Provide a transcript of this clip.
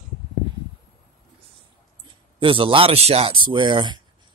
There's a lot of shots where